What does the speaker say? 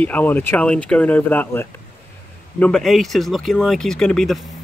I want a challenge going over that lip. Number 8 is looking like he's going to be the